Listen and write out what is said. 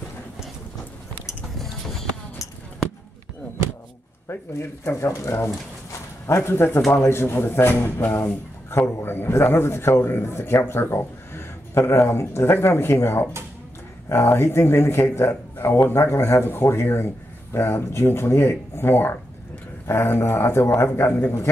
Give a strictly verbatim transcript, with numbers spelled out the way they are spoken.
Um, basically, it just kind of um, I have two sets of violation for the same um, code order. I know it's a code and it's a camp circle, but um, the second time he came out, uh, he seemed to indicate that I was not going to have the court hearing uh, June twenty-eighth, tomorrow. And uh, I said, well, I haven't gotten anything from the